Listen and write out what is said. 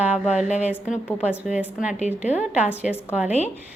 బౌల్లో వేసుకుని ఉప్పు పసుపు వేసుకుని అటు ఇటు టాస్ చేసుకోవాలి.